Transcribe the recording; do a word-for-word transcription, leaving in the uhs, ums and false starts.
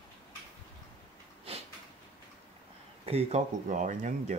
Khi có cuộc gọi nhấn giữ.